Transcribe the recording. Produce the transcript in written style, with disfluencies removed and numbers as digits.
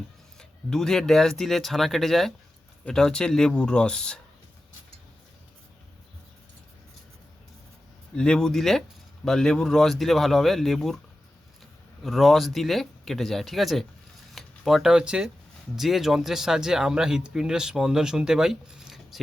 দুধে ড্যাশ দিলে ছানা কেটে যায়, এটা হচ্ছে লেবুর রস। লেবু দিলে বা লেবুর রস দিলে ভালো হবে, লেবুর রস দিলে কেটে যায়, ঠিক আছে। পরটা হচ্ছে যে যন্ত্রের সাহায্যে আমরা হৃৎপিণ্ডের স্পন্দন শুনতে পাই।